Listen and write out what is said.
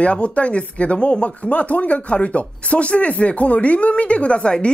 やぼったいんですけども、まあ、とにかく軽いと。そしてですね、このリム見てください。リ